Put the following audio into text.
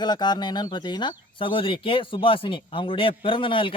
காரணம் என்னன்னு பார்த்தீங்கன்னா, சகோதரி கே சுபாசினி அவங்களுடைய பிறந்த நாள்.